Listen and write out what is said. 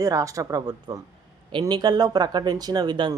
రాష్ట్ర ప్రభుత్వం. ఎన్నికల్లో ప్రకటించిన విధంగా.